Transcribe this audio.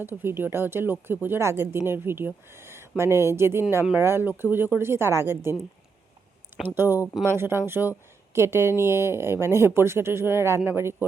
তো ভিডিওটা হচ্ছে লক্ষ্মী পুজোর আগের দিনের ভিডিও, মানে যেদিন আমরা লক্ষ্মী পুজো করেছি তার আগের দিন। তো মাংস টাংস কেটে নিয়ে মানে পরিষ্কার টরিষ্কার করে রান্নাবাড়ি।